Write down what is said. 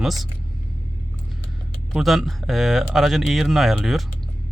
Buradan aracın air'ini ayarlıyor.